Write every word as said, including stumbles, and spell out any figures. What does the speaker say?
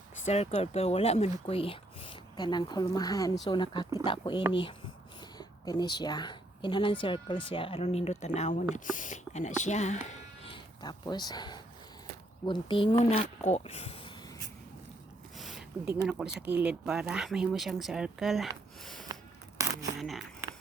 Circle, pero wala man ko'y kanang hulmahan. So nakakita ko ini. Kani siya. Kinahanglan circle siya aron nindot tan-awon. Ana siya. Tapos guntingon nako. Guntingon nako sa kilid para mahimo siyang circle. Ana.